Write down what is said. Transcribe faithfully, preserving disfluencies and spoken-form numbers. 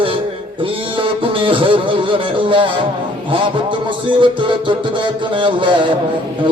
എല്ലാവർക്കും നീ ഖൈർ നൽകണേ അല്ലാ. ആപത്ത് മുസീബത്തുകളെ തൊട്ട് കാക്കണേ അല്ലാ.